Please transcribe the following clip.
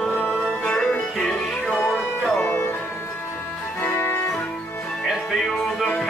Mother, kiss your daughter and feel the